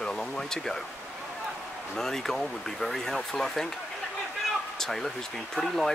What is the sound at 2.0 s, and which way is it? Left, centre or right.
Speech, centre.